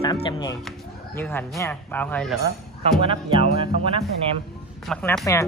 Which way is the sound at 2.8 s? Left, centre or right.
Centre.